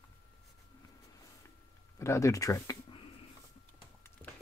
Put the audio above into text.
But that'll do the trick.